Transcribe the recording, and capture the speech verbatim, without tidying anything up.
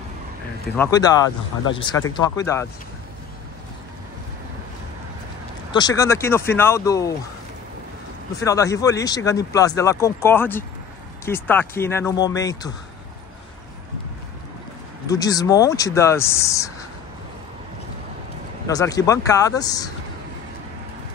É, tem que tomar cuidado, andar de bicicleta tem que tomar cuidado. Tô chegando aqui no final do no final da Rivoli, chegando em Place de la Concorde, que está aqui, né, no momento do desmonte das, das arquibancadas.